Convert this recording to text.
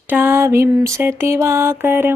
అష్టావింశతివాకరం.